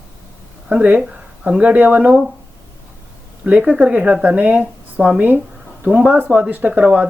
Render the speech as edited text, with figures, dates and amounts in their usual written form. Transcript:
ಅಂದರೆ ಅಂಗಡಿಯವನು ಲೇಖಕರಿಗೆ ಹೇಳ್ತಾನೆ, ಸ್ವಾಮಿ, ತುಂಬ ಸ್ವಾದಿಷ್ಟಕರವಾದ.